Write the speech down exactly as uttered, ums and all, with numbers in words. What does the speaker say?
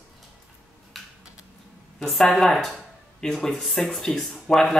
The side light is with six-piece white light.